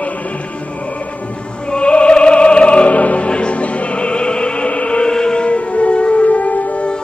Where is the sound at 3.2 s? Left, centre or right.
Left.